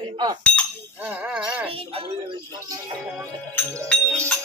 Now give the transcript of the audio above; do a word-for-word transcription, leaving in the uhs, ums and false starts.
ஆ. ஆ, ஆ, ஆ.